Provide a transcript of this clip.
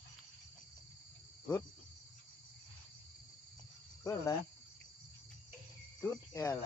Good. Good le. Good.